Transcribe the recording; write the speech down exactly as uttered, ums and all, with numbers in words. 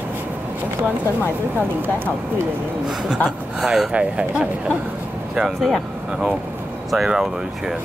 我专程买这条领带好贵的，你们知道？係係係係係。这样子，然后再绕多一圈。